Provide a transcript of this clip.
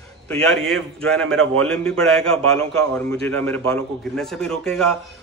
तो यार ये जो है ना मेरा वॉल्यूम भी बढ़ाएगा बालों का और मुझे ना मेरे बालों को गिरने से भी रोकेगा।